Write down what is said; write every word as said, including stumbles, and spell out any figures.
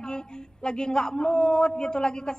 lagi nggak mood gitu, lagi.